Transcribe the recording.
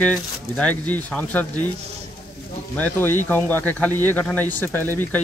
विधायक जी, सांसद जी, मैं तो यही कहूँगा कि खाली ये घटना, इससे पहले भी कई।